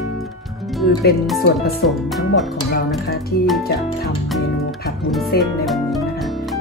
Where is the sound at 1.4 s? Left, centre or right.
Left.